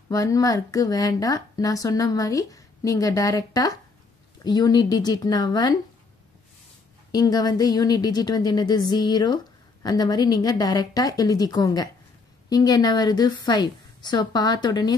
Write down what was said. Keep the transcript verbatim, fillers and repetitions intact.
One mark வேண்டாம். நான் சொன்ன மாதிரி நீங்கள் டைரெக்டாக யூனிட் டிஜிட்னா ஒன், இங்கே வந்து யூனிட் டிஜிட் வந்து என்னது ஜீரோ, அந்த மாதிரி நீங்கள் டைரெக்டாக எழுதிக்கோங்க. இங்கே என்ன வருது ஃபைவ். ஸோ பார்த்த உடனே.